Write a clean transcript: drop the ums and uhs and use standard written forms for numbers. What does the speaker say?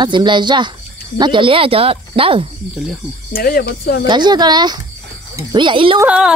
Nó tìm lại ra. Nó cho lia cho đâu. Cái gì con này? Bây giờ ít lu thôi.